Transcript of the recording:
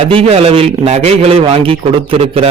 அதிக அளவில் நகைகளை வாங்கி கொடுத்திருக்கிறார்.